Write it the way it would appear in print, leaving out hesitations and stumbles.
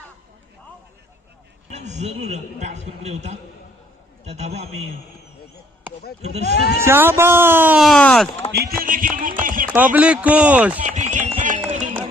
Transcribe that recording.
जरूर बॅट्समनकडे होता. त्या धावा आम्ही खरं तर शाबास. इथे देखील मोठा फटका. पब्लिक खुश. पाटीलच्या बॅटमधून.